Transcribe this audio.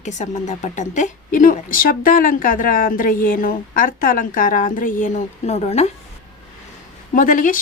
ಸಂಬಂಧಪಟ್ಟಂತೆ. ಇನ್ನು ಶಬ್ದಾಲಂಕಾರ ಅಂದರೆ ಏನು, ಅರ್ಥಾಲಂಕಾರ ಅಂದರೆ ಏನು ನೋಡೋಣ. ಮೊದಲಿಗೆ.